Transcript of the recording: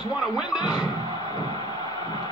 Want to win this.